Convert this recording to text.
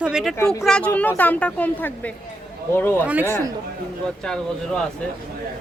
হবে। এটা টুকরার জন্য দামটা কম থাকবে। বড় আছে, অনেক সুন্দর। 3 গজ 4 গজেরও আছে।